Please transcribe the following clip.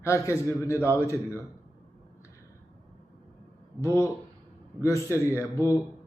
Herkes birbirini davet ediyor. Bu gösteriye, bu